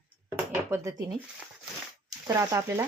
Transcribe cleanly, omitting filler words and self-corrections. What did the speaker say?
या पद्धतीने. तर आता आपल्याला.